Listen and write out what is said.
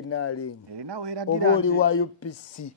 NRM Erina weeragira oba oli wa UPC.